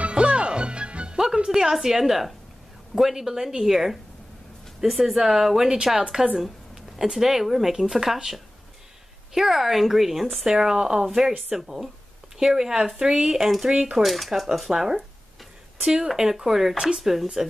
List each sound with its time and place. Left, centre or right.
0.1 s music: right
1.1 s speech: centre
14.7 s speech: centre